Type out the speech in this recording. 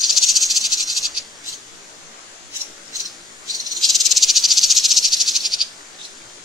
(no speech)